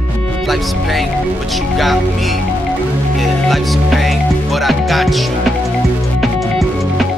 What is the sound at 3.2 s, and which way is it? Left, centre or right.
Music, centre.